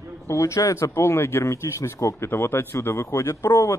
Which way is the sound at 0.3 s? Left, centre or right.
Left.